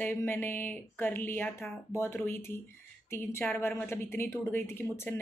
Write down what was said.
मैंने कर लिया था, बहुत रोई थी 3-4 बार, मतलब इतनी टूट गई थी कि मुझसे।